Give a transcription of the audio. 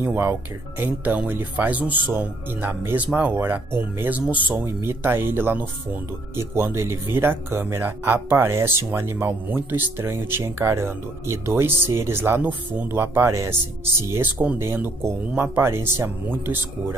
Skinwalker. Então ele faz um som e na mesma hora o mesmo som imita ele lá no fundo. E quando ele vira a câmera, aparece um animal muito estranho te encarando. E dois seres lá no fundo aparecem, se escondendo com uma aparência muito escura.